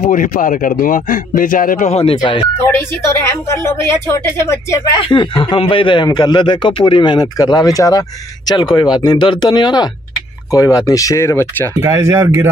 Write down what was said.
पूरी पार कर दूंगा, बेचारे पे हो नहीं पाए। थोड़ी सी तो रहम कर लो भैया छोटे से बच्चे पे। हम भाई रहम कर लो, देखो पूरी मेहनत कर रहा बेचारा। चल कोई बात नहीं, दर्द तो नहीं हो रहा, कोई बात नहीं, शेर बच्चा। गाइस यार गिरा।